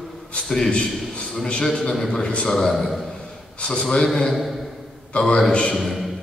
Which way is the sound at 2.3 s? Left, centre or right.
Left.